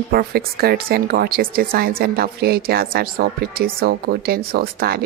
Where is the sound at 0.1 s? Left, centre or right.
Right.